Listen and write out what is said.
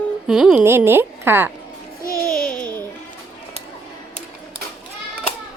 নে নে খা।